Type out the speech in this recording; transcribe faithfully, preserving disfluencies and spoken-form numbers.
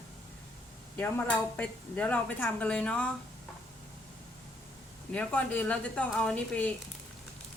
เดี๋ยวมาเราไปเดี๋ยวเราไปทำกันเลยเนาะ เดี๋ยวก่อนอื่นเราจะต้องเอาอันนี้ไป